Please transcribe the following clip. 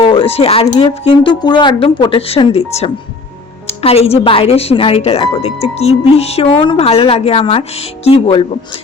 সেই আরভিএফ কিন্তু পুরো একদম প্রোটেকশন দিচ্ছে। আর এই যে বাইরের সিনারিটা দেখো, দেখতে কি ভীষণ ভালো লাগে আমার, কি বলবো।